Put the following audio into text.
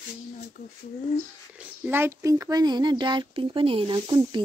अर्को full light pink पनि होइन, डार्क पिङ्क पनि होइन, कुन पिङ्क?